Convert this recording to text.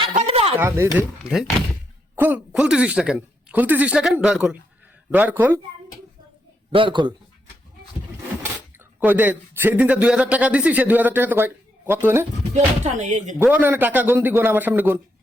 দে দে দে, খুলতেছিস না কেন? খুলতেছিস না কেন? ডয়ার খোল, ডয়ার খোল, ডয়ার খোল। কই দে, সেদিন তো 2000 টাকা দিছি, সে 2000 টাকা তো কত এনে? গোন এনে টাকা গোন দি, গোন আমার সামনে গোন।